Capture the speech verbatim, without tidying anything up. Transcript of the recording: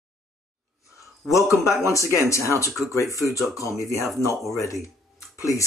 Welcome back once again to how to cook great food dot com. If you have not already, please